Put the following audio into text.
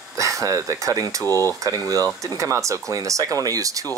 The cutting tool, cutting wheel, didn't come out so clean. The second one I used two